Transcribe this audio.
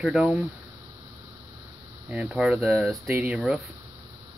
Dome and part of the stadium roof.